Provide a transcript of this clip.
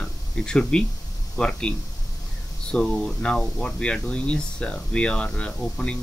It should be working. So now what we are doing is we are opening